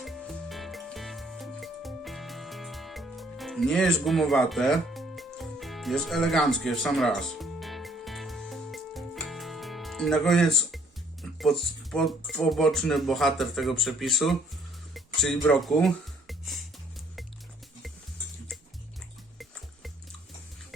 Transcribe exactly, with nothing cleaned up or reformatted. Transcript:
Nie jest gumowate, jest eleganckie w sam raz. I na koniec pod, pod, poboczny bohater tego przepisu, czyli brokuł.